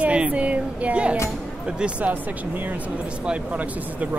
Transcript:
Stand. Zoom. Yeah. But this section here and some of the display products, this is the